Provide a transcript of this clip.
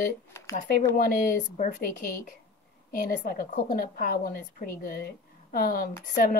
My favorite one is birthday cake, and it's like a coconut pie one. It's pretty good. 7.